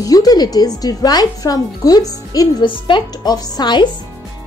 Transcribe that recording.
Utilities derived from goods in respect of size,